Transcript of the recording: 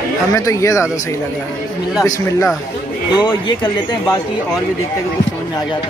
हमें तो ये ज़्यादा सही लग रहा है। बिस्मिल्लाह। तो ये कर लेते हैं, बाकी और भी देखते हैं कि कुछ समझ में आ जाता है।